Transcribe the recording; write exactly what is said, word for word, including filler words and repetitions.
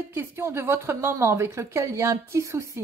Question de votre maman avec lequel il y a un petit souci.